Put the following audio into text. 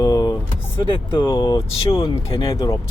쓰레트 치운 걔네들.